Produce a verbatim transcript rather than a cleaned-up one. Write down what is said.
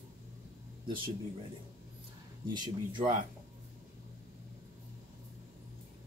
This should be ready. These should be dry.